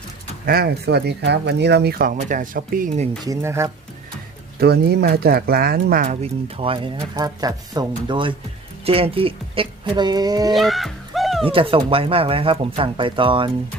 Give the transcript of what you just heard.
สวัสดีครับ วันนี้เรามีของมาจาก Shopee หนึ่งชิ้นนะครับ ตัวนี้มาจากร้านมาวินทอยนะครับ จัดส่งโดย J&T Express นี่จัดส่งไวมากเลยนะครับ ผมสั่งไปตอน